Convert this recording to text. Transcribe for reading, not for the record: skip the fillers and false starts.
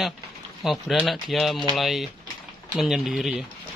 Mau beranak dia mulai menyendiri ya.